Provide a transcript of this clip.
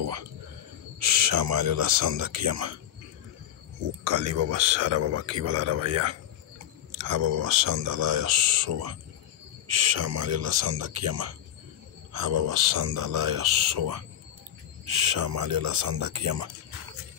Shamalila Sanda Kiyama. Ukaliba Basara Baba Kibalarabaya. Ababa Sanda Laya Soa. Shamalila Sanda Kiyama. Ababa Sanda Laya Soa. Shamalila Sanda Kiyama.